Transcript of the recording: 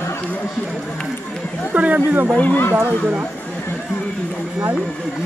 Koni ya mizo ba win daro ikona. Nai.